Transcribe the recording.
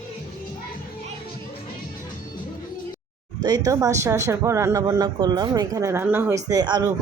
তো এই তো বাসা আসার পর রান্না বান্না করলাম। এখানে রান্না হয়েছে আলু।